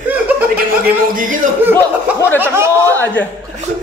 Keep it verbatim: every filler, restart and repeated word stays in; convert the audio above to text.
Bikin mogi-mogi gitu. Gua gua udah cengok aja.